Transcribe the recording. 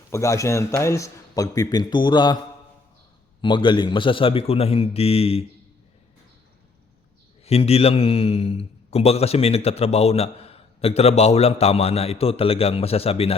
Pag-aayos niya ng tiles, pagpipintura, magaling. Masasabi ko na hindi lang, kumbaga kasi may nagtatrabaho na, nagtrabaho lang, tama na. Ito talagang masasabi natin.